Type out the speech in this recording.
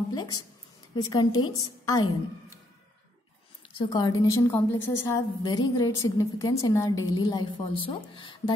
Complex which contains iron. So coordination complexes have very great significance in our daily life also.